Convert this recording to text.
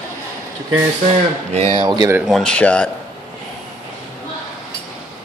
Toucan Sam. Yeah, we'll give it one shot.